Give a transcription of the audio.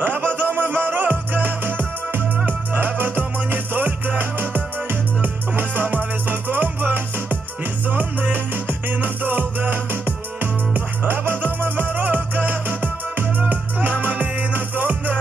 А потом и в Марокко, а потом и не только. Мы сломали свой компас, не сонные и надолго. А потом и в Марокко, на Мали и на Конго.